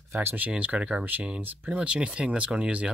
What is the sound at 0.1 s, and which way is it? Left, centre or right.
Speech, right.